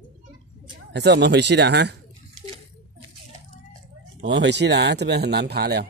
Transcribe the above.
还是我们回去了哈？我们回去了啊，这边很难爬了。